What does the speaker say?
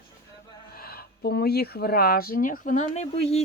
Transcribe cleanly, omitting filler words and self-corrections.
По моїх враженнях, вона не боїться.